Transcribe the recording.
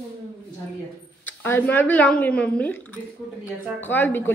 आज मैं भी लाऊंगी मम्मी। बिस्कुट लिया, कल भी।